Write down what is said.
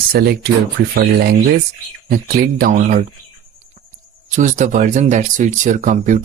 Select your preferred language and click download. Choose the version that suits your computer.